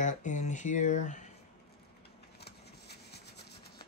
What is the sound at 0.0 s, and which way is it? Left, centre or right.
Speech, centre.